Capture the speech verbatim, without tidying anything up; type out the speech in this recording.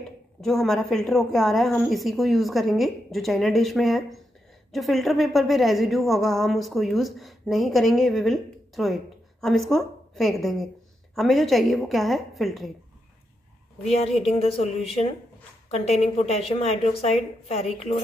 जो हमारा फिल्टर होके आ रहा है हम इसी को यूज़ करेंगे जो चाइना डिश में है। जो फिल्टर पेपर पे रेजिड्यू होगा हम उसको यूज़ नहीं करेंगे, we will throw it, हम इसको फेंक देंगे। हमें जो चाहिए वो क्या है, filtrate. We are heating the solution containing potassium hydroxide, ferric chloride.